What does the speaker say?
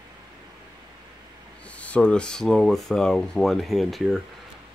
Sort of slow with one hand here.